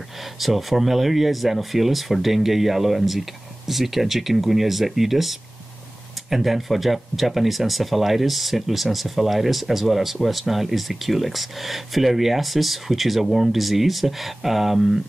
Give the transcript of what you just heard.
So for malaria is the Anopheles, for dengue, yellow, and Zika, chikungunya is the Aedes. And then for Japanese encephalitis, St. Louis encephalitis, as well as West Nile is the Culex. Filariasis, which is a worm disease,